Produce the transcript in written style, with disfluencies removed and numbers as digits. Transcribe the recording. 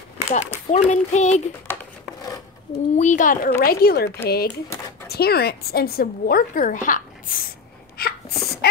We got the Foreman pig. We got a regular pig, Terrence, and some worker hats. Hats.